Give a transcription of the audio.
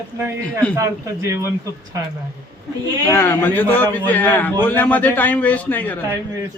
नाही याचा अर्थ जेवण खूप छान आहे. हा, म्हणजे तो मला बोलण्यामध्ये टाइम वेस्ट नाही करत. Time waste.